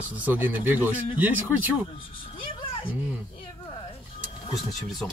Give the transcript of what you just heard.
Целый день набегалась. Есть хочу. Вкусно чабрецом.